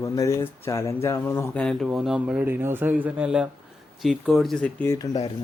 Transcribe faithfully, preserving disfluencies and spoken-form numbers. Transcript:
പോകുന്നൊരു ചലഞ്ചാണ് നമ്മൾ നോക്കാനായിട്ട് പോകുന്നത്. നമ്മൾ ഡിനോസേഴ്സിനെല്ലാം ചീറ്റ് കോഡ് അടിച്ച് സെറ്റ് ചെയ്തിട്ടുണ്ടായിരുന്നു.